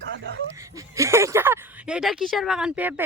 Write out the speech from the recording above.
এটা এটা কিসের বাগান? পেঁপে।